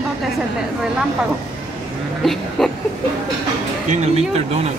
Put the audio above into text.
Ese relámpago. Aquí en el Mr. Donut.